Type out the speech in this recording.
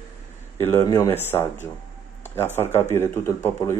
Il mio messaggio e a far capire tutto il popolo.